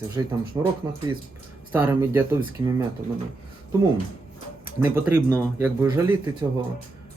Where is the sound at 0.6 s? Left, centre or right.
Centre.